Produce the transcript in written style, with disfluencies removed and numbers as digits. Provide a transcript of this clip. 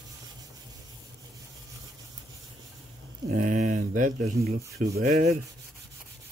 And that doesn't look too bad.